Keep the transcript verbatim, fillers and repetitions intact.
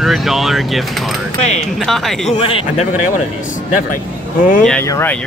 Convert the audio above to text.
Hundred dollar gift card. Wait. Nice. Wait. I'm never gonna get one of these. Never. Like, huh? Yeah, you're right. You're